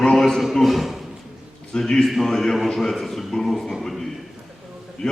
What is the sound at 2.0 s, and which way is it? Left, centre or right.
Speech, centre.